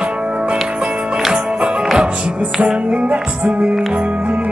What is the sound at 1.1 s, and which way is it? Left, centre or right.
Music, centre.